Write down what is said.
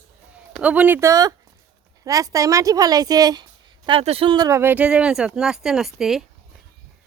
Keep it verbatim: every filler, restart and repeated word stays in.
অবনি তো রাস্তায় মাটি ফালাইছে, তাও তো সুন্দরভাবে হেঁটে যাবেন সব নাচতে নাচতে।